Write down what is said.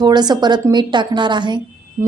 थोडंसं परत मीठ टाकणार आहे.